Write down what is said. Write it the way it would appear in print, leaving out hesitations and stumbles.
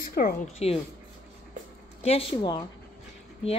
Girl, you. Yes, you are.